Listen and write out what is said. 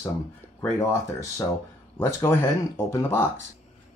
Some great authors. So let's go ahead and open the box.